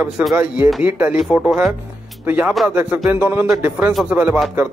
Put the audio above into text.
Megapixel का ये भी टेलीफोटो है। तो यहाँ पर आप देख सकते हैं इन दोनों के अंदर डिफरेंस। सबसे पहले बात करते